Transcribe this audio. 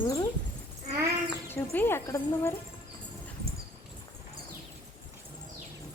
చూపి ఎక్కడుందో మరి.